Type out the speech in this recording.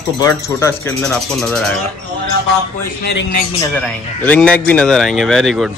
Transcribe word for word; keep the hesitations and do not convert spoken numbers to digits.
आपको बर्ड छोटा इसके अंदर आपको नजर आएगा। और अब आपको इसमें रिंग नेक भी नजर आएंगे। रिंग नेक भी नजर आएंगे, वेरी गुड।